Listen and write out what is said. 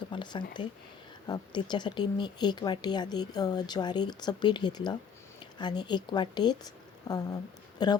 तुम्हाला सांगते. त्याच्यासाठी मी एक वाटी आधी ज्वारीचं पीठ घेतलं आणि एक वाटीच रवा.